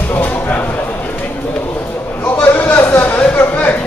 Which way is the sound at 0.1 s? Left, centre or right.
Left.